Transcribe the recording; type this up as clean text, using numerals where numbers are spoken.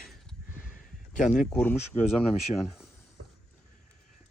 Kendini korumuş, gözlemlemiş yani.